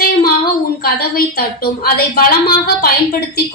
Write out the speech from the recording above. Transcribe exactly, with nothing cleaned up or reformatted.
நிச்சயமாக உன் கதவை தட்டும். அதை பலமாக பயன்படுத்தி.